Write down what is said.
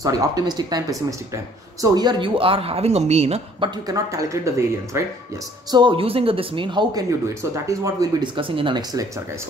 Sorry, optimistic time, pessimistic time. So here you are having a mean, but you cannot calculate the variance, right? Yes. So using this mean, how can you do it? So that is what we'll be discussing in the next lecture, guys.